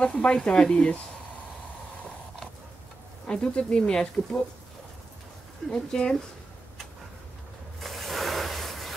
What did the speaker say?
Even bijten waar die is. Hij doet het niet meer, hij is kapot. Hé, Chance?